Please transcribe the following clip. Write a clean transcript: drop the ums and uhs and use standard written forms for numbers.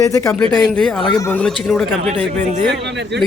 అయితే కంప్లీట్ అయింది. అలాగే బొంగులో చికెన్ కూడా కంప్లీట్ అయిపోయింది.